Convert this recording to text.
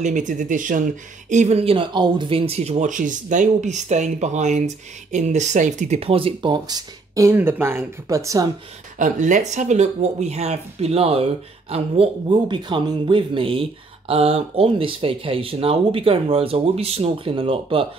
Limited edition, even, you know, old vintage watches, they will be staying behind in the safety deposit box in the bank. But let's have a look what we have below and what will be coming with me on this vacation. Now, I will be going Rhodes, I will be snorkeling a lot, but